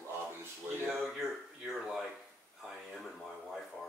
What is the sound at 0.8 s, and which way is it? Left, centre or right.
Speech, centre.